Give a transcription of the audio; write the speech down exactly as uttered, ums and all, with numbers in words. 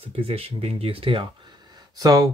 Position being used here. So.